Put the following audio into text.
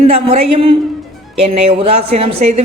இந்த முறையும் என்னை உதாசீனம் செய்து.